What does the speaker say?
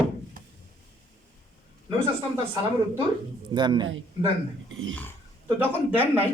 নবী সাল্লাল্লাহু আলাইহি ওয়াসাল্লাম তার সালামের উত্তর দেন নাই। দেন নাই। তো যখন দেন নাই।